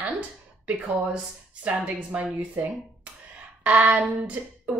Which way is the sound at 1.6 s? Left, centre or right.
Right.